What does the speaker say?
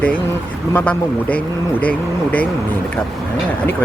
เด้ง มา มา หมูเด้ง หมูเด้ง หมูเด้ง นี่นะครับ อันนี้ก็